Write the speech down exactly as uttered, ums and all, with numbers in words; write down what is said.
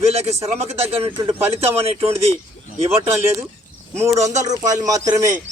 వీళ్ళకి శ్రమకు తగ్గినటువంటి ఫలితం అనేటువంటిది ఇవ్వటం లేదు. మూడు వందల రూపాయలు మాత్రమే.